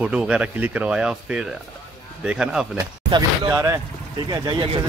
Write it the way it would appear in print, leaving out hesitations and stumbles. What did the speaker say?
Photo वगैरह click करवाया, फिर देखा ना आपने। अभी जा रहे हैं, ठीक है, जाइए अच्छे से।